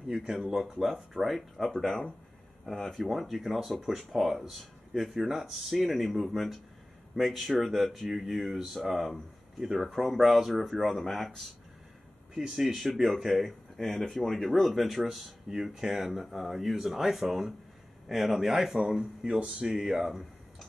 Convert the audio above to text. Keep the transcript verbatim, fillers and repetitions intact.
You can look left, right, up or down. Uh, if you want, you can also push pause. If you're not seeing any movement, make sure that you use um, either a Chrome browser if you're on the Macs. P C should be okay. And if you want to get real adventurous, you can uh, use an iPhone. And on the iPhone, you'll see um,